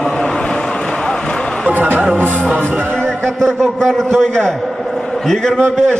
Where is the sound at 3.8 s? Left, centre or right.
Centre.